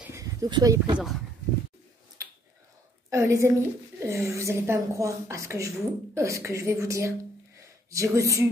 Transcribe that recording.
Donc soyez présents. Les amis, vous allez pas me croire à ce que je vais vous dire. J'ai reçu.